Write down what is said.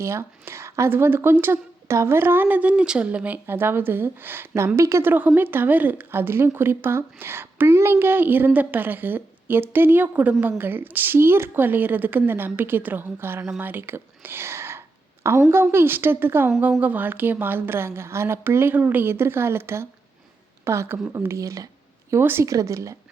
இல்லையா? அது வந்து கொஞ்சம் தவறானதுன்னு சொல்லுவேன். அதாவது நம்பிக்கை துரோகமே தவறு. அதுலேயும் குறிப்பாக பிள்ளைங்க இருந்த பிறகு எத்தனையோ குடும்பங்கள் சீர்குலையிறதுக்கு இந்த நம்பிக்கை துரோகம் காரணமாக இருக்குது. அவங்கவுங்க இஷ்டத்துக்கு அவங்கவுங்க வாழ்க்கையை வாழ்ந்துறாங்க. ஆனால் பிள்ளைகளுடைய எதிர்காலத்தை பார்க்க முடியலை, யோசிக்கிறது இல்லை.